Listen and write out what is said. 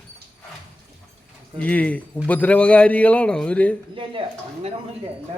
ഈ ഉപദ്രവകാരികളാണോ അവര്? ഇല്ല ഇല്ല, അങ്ങനെ ഒന്നുമില്ല.